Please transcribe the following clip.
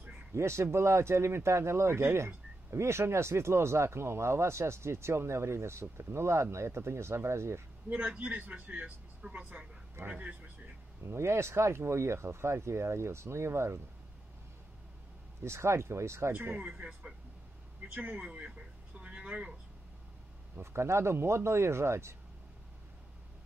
Если бы была у тебя элементарная логика, видишь, у меня светло за окном, а у вас сейчас темное время суток. Ну ладно, это ты не сообразишь. Вы родились в России, 100%. Вы родились в России. Ну я из Харькова уехал, в Харькове я родился, ну неважно. Из Харькова, из Харькова. Почему вы уехали из Харькова? Почему вы уехали? Что-то не нравилось? Ну, в Канаду модно уезжать.